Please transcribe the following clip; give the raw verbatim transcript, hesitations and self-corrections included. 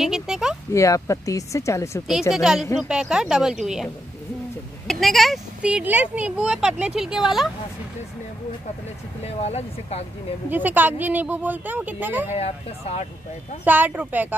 ये कितने का? ये आपका तीस से चालीस रुपए। तीस से चालीस रुपए का डबल जूही है। कितने का है? सीडलेस नींबू है, पतले छिलके वाला। हाँ, सीडलेस नींबू है, पतले छिलके वाला, जिसे कागजी नींबू जिसे कागजी नींबू बोलते हैं, वो कितने का है? आपका साठ रुपए का। साठ रुपए का।